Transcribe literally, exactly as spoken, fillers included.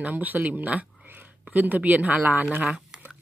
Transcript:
นะมุสลิมนะ ขึ้นทะเบียนฮาลาลนะคะ